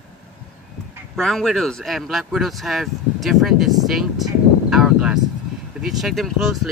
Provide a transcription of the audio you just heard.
Brown widows and black widows have different distinct hourglasses. If you check them closely,